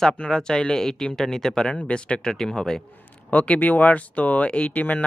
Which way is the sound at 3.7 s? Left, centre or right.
Left.